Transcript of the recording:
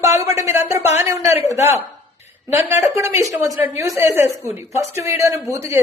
బాగుపడ్డ మీరందరూ బాగానే ఉన్నారు కదా. నన్ను అడగకుండా మీ ఇష్టం వచ్చినట్టు న్యూస్ వేసేసుకుని ఫస్ట్ వీడియోని బూతు.